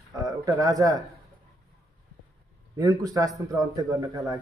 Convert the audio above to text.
एउटा राजा निरङ्कुश राजतन्त्र अन्त्य गर्नका लागि।